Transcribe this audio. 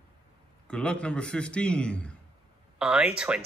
Good luck, number 15. I-20.